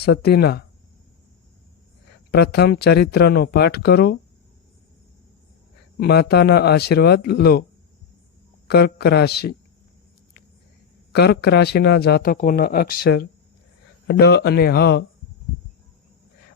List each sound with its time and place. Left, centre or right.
0.0 s speech: left
2.3 s speech: left
6.0 s speech: left
8.6 s speech: left
11.1 s speech: left
14.1 s speech: left